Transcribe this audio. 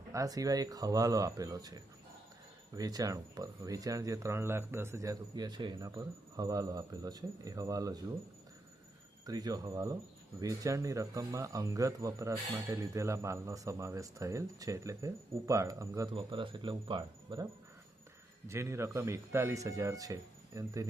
આ સિવાય એક હવાલો આપેલો છે વેચાણ ઉપર. વેચાણ જે 3,10,000 રૂપિયા છે એના પર હવાલો આપેલો છે. એ હવાલો જુઓ. ત્રીજો હવાલો, વેચાણની રકમમાં અંગત વપરાશ માટે લીધેલા માલનો સમાવેશ થયેલ છે, એટલે કે ઉપાડ, અંગત વપરાશ એટલે ઉપાડ, બરાબર? જેની રકમ 41,000 છે એમ તેની.